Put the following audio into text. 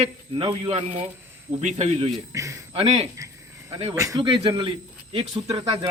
નવયુવાનમાં ઊભી થવી જોઈએ. અને વસ્તુ કઈ જનરલી એક સૂત્રતા.